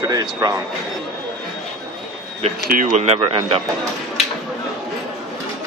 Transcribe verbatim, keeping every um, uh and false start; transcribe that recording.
Today it's brown. The queue will never end up.